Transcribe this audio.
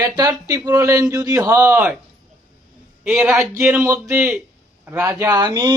Greater Tripuraland যদি হয়, এই রাজ্যের মধ্যে রাজা আমি।